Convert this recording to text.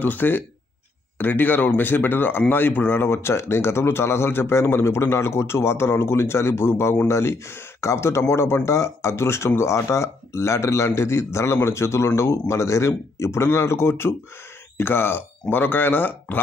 చూస్తే రెడ్డి గారు మెసేజ్ పెట్టారు, అన్నా ఇప్పుడు నాటవచ్చా? నేను గతంలో చాలాసార్లు చెప్పాను, మనం ఎప్పుడు నాటుకోవచ్చు, వాతావరణం అనుకూలించాలి, భూమి బాగుండాలి. కాకపోతే టమోటా పంట అదృష్టం ఆట, లాటరీ లాంటిది, ధరలు మన చేతుల్లో ఉండవు, మన ధైర్యం, ఎప్పుడైనా నాటుకోవచ్చు. ఇక మరొక ఆయన.